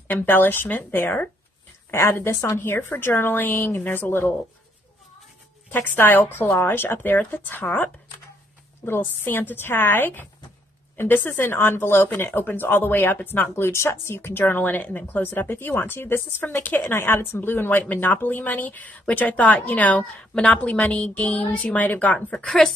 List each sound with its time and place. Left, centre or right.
0.1 s speech: left
1.9 s speech: left
5.7 s speech: left
9.0 s speech: left
13.7 s speech: left
22.3 s speech: centre